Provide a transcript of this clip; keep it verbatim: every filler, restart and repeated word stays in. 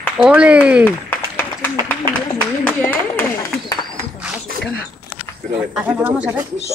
¡Ole! Muy bien. Ahora la vamos a ver.